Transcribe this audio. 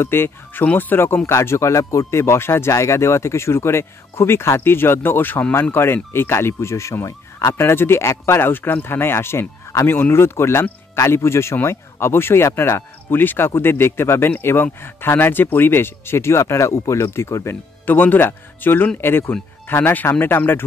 সমস্ত রকম কার্যকলাপ করতে, বসার জায়গা দেওয়া থেকে শুরু করে খুবই খাতির যত্ন ও সম্মান করেন এই কালী পুজোর সময়। আপনারা যদি একবার আউশগ্রাম থানায় আসেন, আমি অনুরোধ করলাম কালী পুজোর সময় অবশ্যই আপনারা পুলিশ কাকুদের দেখতে পাবেন এবং থানার যে পরিবেশ সেটিও আপনারা উপলব্ধি করবেন। তো বন্ধুরা চলুন, এ দেখুন থানার সামনেটা আমরা।